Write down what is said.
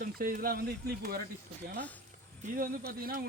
இதெல்லாம் வந்து இட்லி பூ வெரைட்டிஸ், ஓகேங்களா? இது வந்து பார்த்தீங்கன்னா.